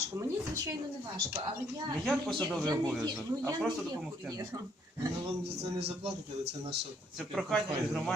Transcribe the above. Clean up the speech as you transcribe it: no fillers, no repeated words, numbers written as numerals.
Мені, звичайно, не важко, але я Не як посадовий обов'язок, а просто я не є допомогти нам. кур'єром. Вона вам за це не заплатить, але це наше Це прохання від громади.